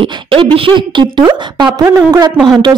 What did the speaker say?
এই বিশেষ গীতটো পাপন অংগৰাগ মহন্তৰ।